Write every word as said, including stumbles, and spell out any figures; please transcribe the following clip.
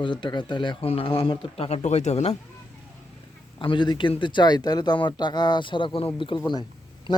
হাজার টাকা। তাহলে এখন আমার তো টাকা টোকাইতে হবে না? আমি যদি কিনতে চাই তাহলে তো আমার টাকা ছাড়া কোনো বিকল্প নাই। না।